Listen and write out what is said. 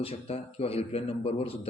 शकता किंवा हेल्पलाईन नंबरवर सुद्धा.